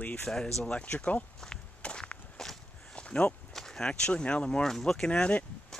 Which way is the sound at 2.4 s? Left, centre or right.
Centre.